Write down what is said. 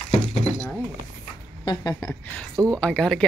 Nice. Ooh, I gotta get